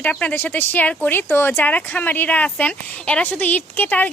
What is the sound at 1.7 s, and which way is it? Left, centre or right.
A woman's voice, left.